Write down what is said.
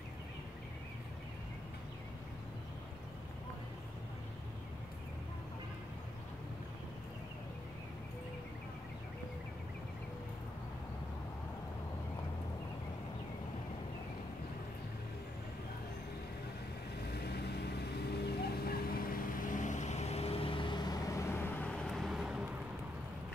Oh, it is funny.